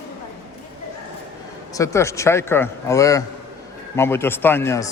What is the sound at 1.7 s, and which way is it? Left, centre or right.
Speech, centre.